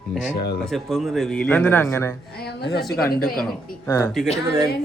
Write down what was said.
പക്ഷെ ഇപ്പൊ ഒന്ന് റിവീൽ. എന്തിനാ അങ്ങനെ? കുറച്ച് കണ്ടെക്കണം. സർട്ടിഫിക്കറ്റ് ഒക്കെ വേഗം.